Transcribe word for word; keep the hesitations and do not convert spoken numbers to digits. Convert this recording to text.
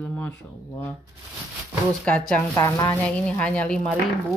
Masya Allah. Terus kacang tanahnya ini hanya lima ribu.